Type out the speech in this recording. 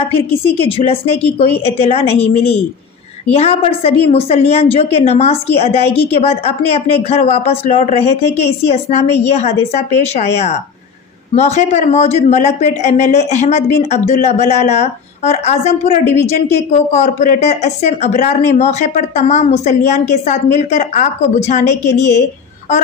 फिर किसी के झुलसने की कोई इत्तला नहीं मिली। यहाँ पर सभी मुसल्लियान जो कि नमाज की अदायगी के बाद अपने अपने घर वापस लौट रहे थे कि इसी असना में यह हादसा पेश आया। मौके पर मौजूद मलकपेट MLA Ahmad बिन अब्दुल्ला बलाला और आजमपुरा डिवीज़न के को कॉरपोरेटर SM Abrar ने मौके पर तमाम मुसल्लियान के साथ मिलकर आग को बुझाने के लिए और।